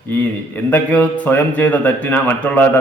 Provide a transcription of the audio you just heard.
ഈ എന്തൊക്കെയോ സ്വയം ചെയ്ത തെറ്റിനെ മറ്റുള്ളവരുടെ